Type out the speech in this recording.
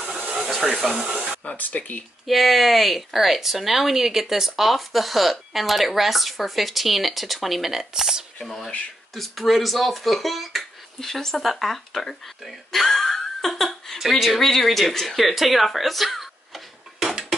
That's pretty fun. Not sticky. Yay! All right, so now we need to get this off the hook and let it rest for 15 to 20 minutes. Himelish. This bread is off the hook! You should have said that after. Dang it. Redo, redo, redo. Here, take it off first.